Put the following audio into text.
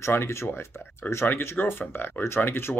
You're trying to get your wife back, or you're trying to get your girlfriend back, or you're trying to get your